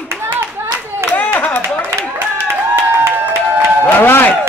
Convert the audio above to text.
Yeah, buddy! All right.